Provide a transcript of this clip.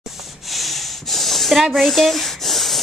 Did I break it?